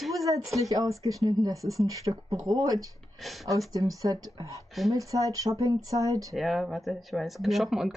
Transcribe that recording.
Zusätzlich ausgeschnitten, das ist ein Stück Brot aus dem Set Bummelzeit, Shoppingzeit. Ja, warte, ich weiß. Ja. Shoppen und